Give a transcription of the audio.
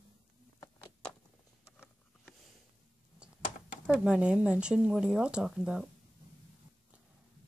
Heard my name mentioned. What are y'all talking about?